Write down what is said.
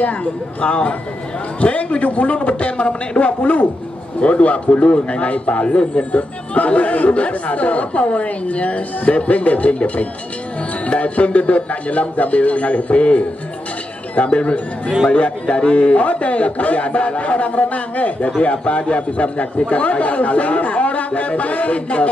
Oh. Sing 70 nu betén mara menék 20. Oh, 20 ngai-ngai paling ngentut. Power Rangers tuh, Power Rangers. Diving, diving, diving. Diving duduk nak nyelam sambil ngalih B. Sambil melihat dari Oh, diving kekayaan berarti alam. Orang renang, eh. Jadi apa dia bisa menyaksikan kekayaan alam. Orang jadi diving ke